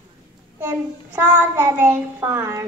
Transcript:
Then saw the big farm.